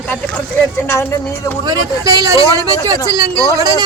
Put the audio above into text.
തട്ടിപ്പറിച്ച് മേടിച്ചിട്ടുണ്ട്. അതിന്റെ നീതി ഒരു തലയിൽ ഒരു ഹെൽമെറ്റ് വെച്ചില്ലെങ്കിൽ ഉടനെ.